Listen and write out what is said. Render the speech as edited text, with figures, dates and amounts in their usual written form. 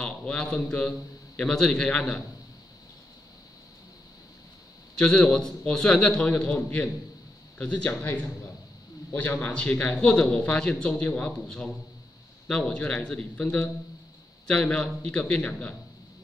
好，我要分割，有没有？这里可以按的，就是我虽然在同一个投影片，可是讲太长了，我想把它切开，或者我发现中间我要补充，那我就来这里分割，这样有没有一个变两个？